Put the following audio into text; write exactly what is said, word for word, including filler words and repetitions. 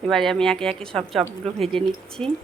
এবারে আমি একে একে সব চপগুলো ভেজে নিচ্ছি।